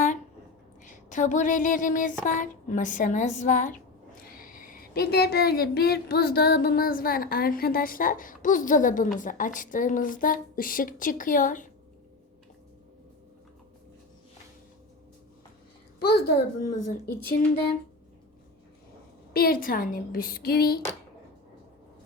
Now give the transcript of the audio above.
Taburelerimiz var, masamız var. Bir de böyle bir buzdolabımız var arkadaşlar. Buzdolabımızı açtığımızda ışık çıkıyor. Buzdolabımızın içinde bir tane bisküvi.